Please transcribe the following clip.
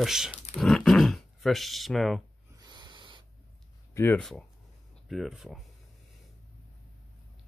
Fresh, fresh smell. Beautiful, beautiful.